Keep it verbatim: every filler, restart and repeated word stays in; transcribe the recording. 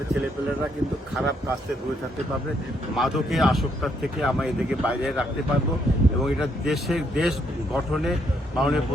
ছেলেপেলেরা কিন্তু খারাপ কাজ থেকে দূরে থাকতে পারবে, মাদকে আসক্তার থেকে আমরা এদেরকে বাইরে রাখতে পারবো এবং এটা দেশের দেশ গঠনে মাননীয়।